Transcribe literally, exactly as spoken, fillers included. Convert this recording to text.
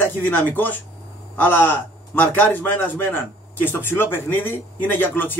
Ταχυδυναμικός, αλλά μαρκάρισμα ένας με έναν και στο ψηλό παιχνίδι είναι για κλωτσιά.